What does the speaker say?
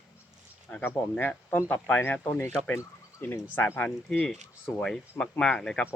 ครับผมนะฮะต้นต่อไปนะฮะต้นนี้ก็เป็นอีกหนึ่งสายพันธุ์ที่สวยมาก ๆเลยครับ